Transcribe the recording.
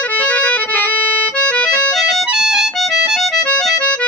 (no speech)